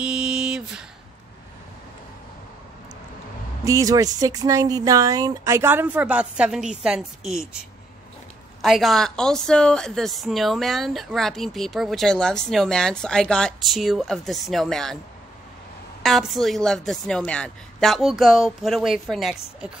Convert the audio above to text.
These were $6.99. I got them for about 70 cents each. I got also the snowman wrapping paper, which I love snowman, so I got two of the snowman. Absolutely love the snowman. That will go put away for next.